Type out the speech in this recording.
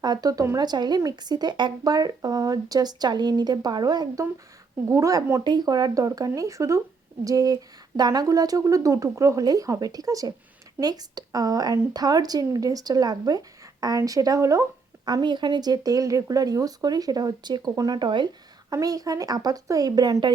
তো তোমরা চাইলে মিক্সিতে একবার জাস্ট চালিয়ে নিতে পারো, একদম গুঁড়ো মোটেই করার দরকার নেই, শুধু যে দানাগুলো আছে ওগুলো দু টুকরো হলেই হবে, ঠিক আছে। Next and third যে ইনগ্রিডিয়েন্টসটা লাগবে অ্যান্ড সেটা হলো, আমি এখানে যে তেল রেগুলার ইউজ করি সেটা হচ্ছে কোকোনাট অয়েল। আমি এখানে আপাতত এই ব্র্যান্ডটার।